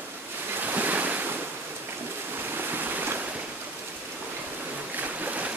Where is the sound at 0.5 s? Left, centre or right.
Right.